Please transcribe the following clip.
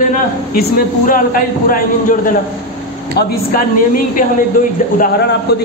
देना, इसमें पूरा अल्काइल पूरा एमीन जोड़ देना। अब इसका नेमिंग पे हम एक दो उदाहरण आपको।